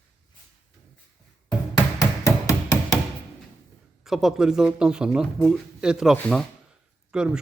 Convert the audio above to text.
Kapakları hizaladıktan sonra bu etrafına görmüş